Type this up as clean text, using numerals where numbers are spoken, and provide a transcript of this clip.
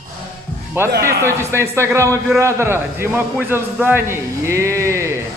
Подписывайтесь на инстаграм оператора. Дима Кузя в здании.